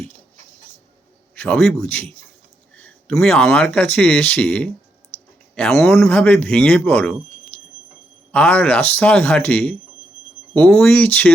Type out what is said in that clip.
সবই বুঝি। তুমি আমার কাছে এসে এমনভাবে ভেঙে পড়ো, আর রাস্তাঘাটে ওই ছেলে।